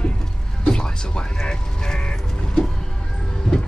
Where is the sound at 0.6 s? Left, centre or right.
Left.